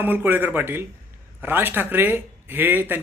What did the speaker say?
अमोल कोळेकर पाटील, राज ठाकरे हे त्यांच्या.